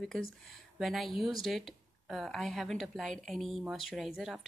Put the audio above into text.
Because when I used it, I haven't applied any moisturizer after.